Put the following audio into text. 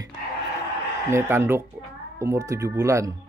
Ini tanduk umur 7 bulan.